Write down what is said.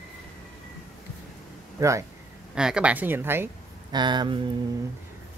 Rồi, các bạn sẽ nhìn thấy.